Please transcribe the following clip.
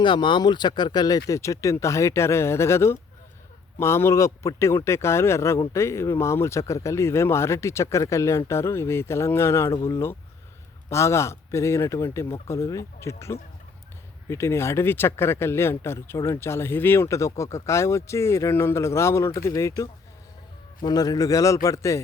మామూలు చక్కెరకల్లి అయితే చెట్టు ఇంత హైట్ ఎదగదు. మామూలుగా పొట్టిగా ఉంటే కాయలు ఎర్రగా ఉంటాయి. ఇవి మామూలు చక్కెరకల్లి. ఇవేమో అరటి చక్కెరకల్లి అంటారు. ఇవి తెలంగాణ అడవుల్లో బాగా పెరిగినటువంటి మొక్కలు ఇవి చెట్లు. వీటిని అడవి చక్కెరకల్లి అంటారు. చూడండి, చాలా హెవీ ఉంటుంది. ఒక్కొక్క కాయ వచ్చి 200 గ్రాములు ఉంటుంది వెయిట్. మొన్న 2 గెలలు పడితే.